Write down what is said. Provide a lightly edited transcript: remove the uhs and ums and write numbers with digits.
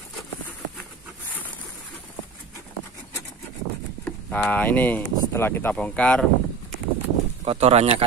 Nah, ini setelah kita bongkar kotorannya.